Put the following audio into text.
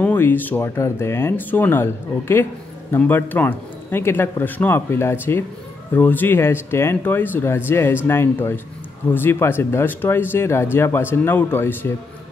Is shorter than Sonal. Okay, number 3, અહીં કેટલાક પ્રશ્નો આપેલા છે. Rosie has 10 toys, Razia has 9 toys. Rosie પાસે 10 ટોયઝ છે, રાઝિયા પાસે 9 ટોયઝ છે.